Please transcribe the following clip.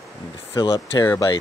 Need to fill up terabytes.